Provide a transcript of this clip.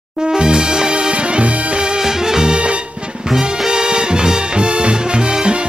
(no speech)